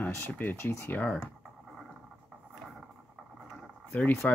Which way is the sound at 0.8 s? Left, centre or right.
Left.